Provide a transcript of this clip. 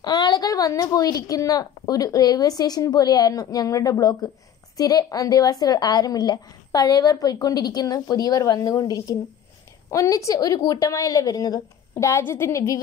ആളുകൾ വന്നു പോയിരിക്കുന്ന ഒരു റെയിൽവേ സ്റ്റേഷൻ പോലെയായിരുന്നു ഞങ്ങളുടെ ബ്ലോക്ക്. സ്ഥിരം അന്തേവാസികൾ ആരുമില്ല. പഴയവർ പോയിക്കൊണ്ടിരിക്കുന്നു, പുതിയവർ വന്നുകൊണ്ടിരിക്കുന്നു. ഒന്നിച്ച് ഒരു കൂട്ടമായല്ല വരുന്നത്. രാജ്യത്തിന്റെ വിവിധ